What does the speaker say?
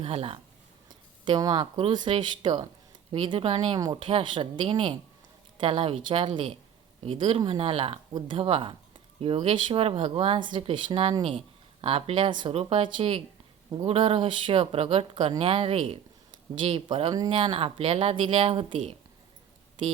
निघाला. तेव्हा कुरुश्रेष्ठ विदुराने मोठ्या श्रद्धेने त्याला विचारले. विदुर म्हणाला, उद्धवा, योगेश्वर भगवान श्रीकृष्णांनी आपल्या स्वरूपाचे गूढ रहस्य प्रगट करणारे जे परमज्ञान आपल्याला दिले होते, ते.